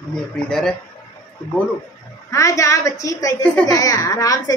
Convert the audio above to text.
इधर है तो बोलो। हाँ जा बच्ची, कैसे से जाया, आराम से।